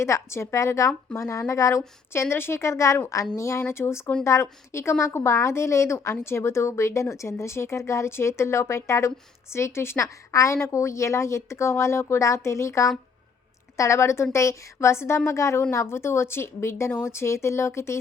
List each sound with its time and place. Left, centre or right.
0.0 s a woman's voice: left